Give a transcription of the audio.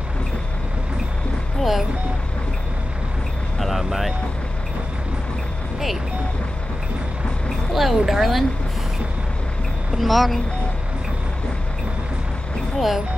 Hello. Hello, mate. Hey. Hello, darling. Guten Morgen. Hello.